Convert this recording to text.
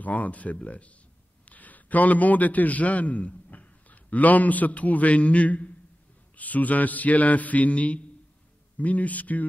Grande faiblesse. Quand le monde était jeune, l'homme se trouvait nu sous un ciel infini, minuscule.